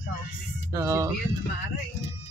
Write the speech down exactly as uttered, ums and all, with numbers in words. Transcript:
Oo.